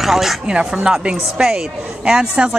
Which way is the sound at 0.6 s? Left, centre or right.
Centre.